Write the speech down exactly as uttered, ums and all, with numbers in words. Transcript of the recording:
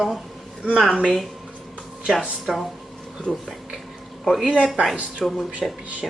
Mamy ciasto chrupek. O ile Państwu mój przepis się